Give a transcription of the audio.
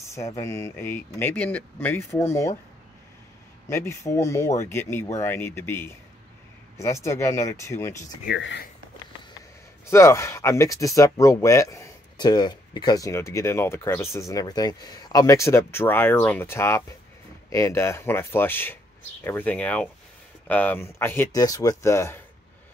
7, 8, maybe four more. Maybe four more get me where I need to be, because I still got another 2 inches here. So I mixed this up real wet because, you know, to get in all the crevices and everything. I'll mix it up drier on the top, and when I flush everything out, I hit this with the